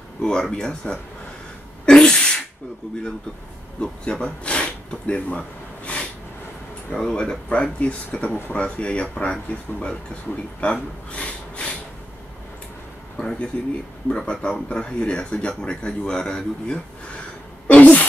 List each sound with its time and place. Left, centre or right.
0.2 s speech: centre
1.9 s sneeze: centre
3.8 s speech: centre
6.9 s speech: centre
13.2 s speech: centre
17.6 s a sound: left